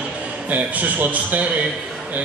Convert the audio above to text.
Przyszło 4.